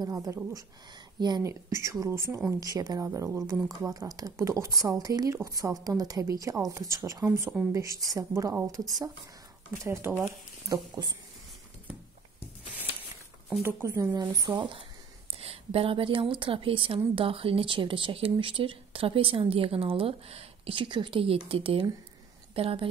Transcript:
Bərabər olur. Yəni 3 vurulsun 12-yə bərabər olur bunun kvadratı. Bu da 36 eləyir. 36-dan da təbii ki 6 çıxır. Hamısı 15-dirsə, bura 6-dırsa, bu tərəfdə olar 9. 19 nömrəli sual. Bərabəryanlı trapesiyanın daxilinə çevrə çəkilmişdir. Trapesiyanın diaqonalı 2 kökdə 7-dir. Bərabər